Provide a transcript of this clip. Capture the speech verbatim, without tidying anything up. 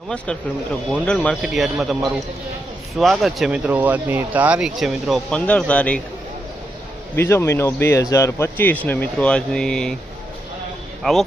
નમસ્કાર ખેડૂત મિત્રો, ગોંડલ માર્કેટ યાર્ડમાં તમારું સ્વાગત છે. મિત્રો, આજની તારીખ છે મિત્રો પંદર તારીખ, બીજો મહિનો બે હજાર પચીસને મિત્રો આજની આવક.